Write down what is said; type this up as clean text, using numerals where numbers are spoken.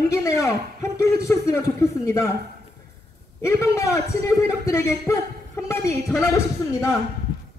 용기 내어 함께 해주셨으면 좋겠습니다. 일본과 친일 세력들에게 꼭 한마디 전하고 싶습니다.